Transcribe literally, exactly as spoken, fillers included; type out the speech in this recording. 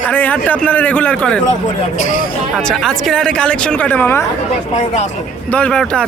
আর এই হাটটা আপনারা রেগুলার করেন? আচ্ছা, আজকের হাটে কালেকশন কয়টা মামা? দশ বারোটা আছে। দশ বারোটা।